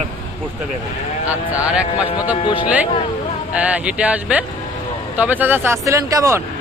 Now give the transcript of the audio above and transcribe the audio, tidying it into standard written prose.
পুষতে হবে এখন। আচ্ছা, আর এক মাস মতো পুষলেই হিটে আসবে। তবে চাচা চাচ্ছিলেন কেমন?